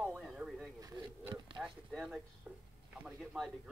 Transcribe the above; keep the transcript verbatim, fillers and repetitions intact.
All in everything you do. Uh, academics, I'm gonna get my degree.